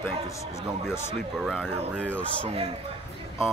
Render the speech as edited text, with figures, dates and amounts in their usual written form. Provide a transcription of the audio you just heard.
I think it's going to be a sleeper around here real soon.